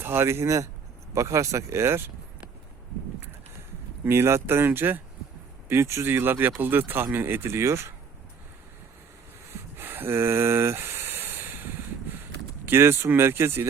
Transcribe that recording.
Tarihine bakarsak eğer milattan önce 1300'lü yıllarda yapıldığı tahmin ediliyor. Giresun merkez ile.